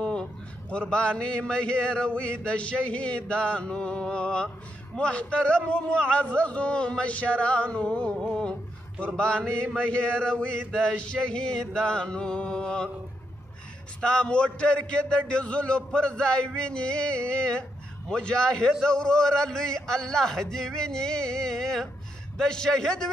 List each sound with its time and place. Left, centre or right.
0.0 s a man's voice: centre
14.0 s a man's voice: centre